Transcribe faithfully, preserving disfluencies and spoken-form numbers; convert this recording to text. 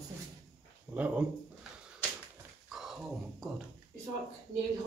Well, that one. Oh my God. It's like nearly.